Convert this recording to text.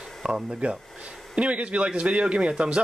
on the go. Anyway, guys, if you like this video, give me a thumbs up.